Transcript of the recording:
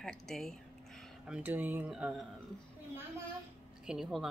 Pack day. I'm doing, can you hold on?